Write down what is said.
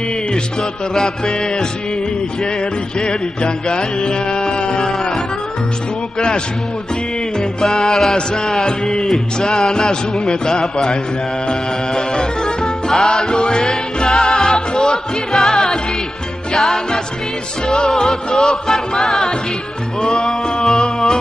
Στο τραπέζι χέρι χέρι κι αγκαλιά, στου κρασιού την παραζάλη ξαναζούμε τα παλιά. Άλλο ένα ποτηράκι για να σβήσω το φαρμάκι.